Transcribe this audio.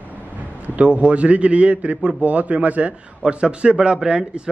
तो होजरी के लिए त्रिपुरा बहुत फेमस है और सबसे बड़ा ब्रांड इस